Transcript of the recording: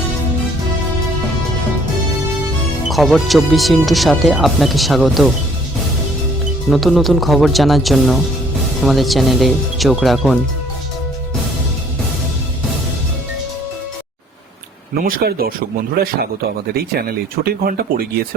খবর 24 ইন্টুর সাথে আপনাকে স্বাগত। নতুন নতুন খবর জানার জন্য আমাদের চ্যানেলে চোখ রাখুন। নমস্কার দর্শক বন্ধুরা, স্বাগত আমাদের এই চ্যানেলে। ছুটির ঘন্টা পড়ে গিয়েছে।